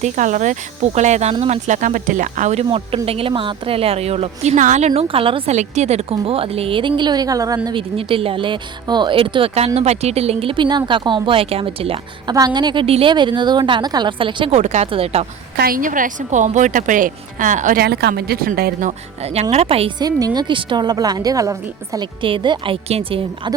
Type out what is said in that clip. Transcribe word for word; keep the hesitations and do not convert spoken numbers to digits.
Colour പൂക്കൾ ഏതാണെന്ന് മനസ്സിലാക്കാൻ പറ്റില്ല. ആ ഒരു മൊട്ടുണ്ടെങ്കിൽ മാത്രമല്ലേ അറിയുള്ളൂ. ഈ നാലെണ്ണവും കളർ സെലക്ട് ചെയ്തെടുക്കുമ്പോൾ അതിലേതെങ്കിലും ഒരു കളർ അന്ന് വിരിഞ്ഞിട്ടില്ല, അല്ലെ എടുത്തു വെക്കാനൊന്നും പറ്റിയിട്ടില്ലെങ്കിൽ പിന്നെ നമുക്ക് ആ കോംബോ അയക്കാൻ പറ്റില്ല. അപ്പോൾ അങ്ങനെയൊക്കെ ഡിലേ വരുന്നത് കൊണ്ടാണ് കളർ സെലക്ഷൻ കൊടുക്കാത്തത് കേട്ടോ. കഴിഞ്ഞ പ്രാവശ്യം കോംബോ ഇട്ടപ്പോഴേ ഒരാൾ കമൻറ്റ് ഇട്ടിട്ടുണ്ടായിരുന്നു, ഞങ്ങളുടെ പൈസയും നിങ്ങൾക്ക് ഇഷ്ടമുള്ള plant colour select ചെയ്ത് അയക്കുകയും ചെയ്യും. അത്.